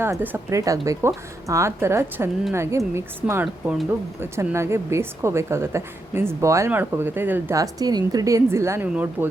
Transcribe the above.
ಅದು ಸಪ್ರೇಟ್ ಆಗಬೇಕು. ಆ ಥರ ಚೆನ್ನಾಗಿ ಮಿಕ್ಸ್ ಮಾಡಿಕೊಂಡು ಚೆನ್ನಾಗಿ ಬೇಯಿಸ್ಕೋಬೇಕಾಗತ್ತೆ, ಮೀನ್ಸ್ ಬಾಯ್ಲ್ ಮಾಡ್ಕೋಬೇಕಾಗುತ್ತೆ. ಇದರಲ್ಲಿ ಜಾಸ್ತಿ ಏನು ಇಂಗ್ರೀಡಿಯೆಂಟ್ಸ್ ಇಲ್ಲ, ನೀವು ನೋಡ್ಬೋದು.